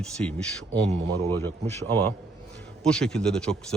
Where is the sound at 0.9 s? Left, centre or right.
Right.